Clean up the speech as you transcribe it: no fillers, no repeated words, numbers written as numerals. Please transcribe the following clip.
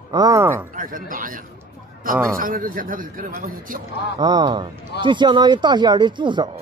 啊。二神答应，但没上车之前，他得搁这玩意叫。啊，就相当于大仙的助手。